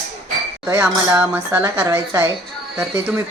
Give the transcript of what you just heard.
तोय आम्हाला मसाला करायचा आहे, तर ते तुम्ही.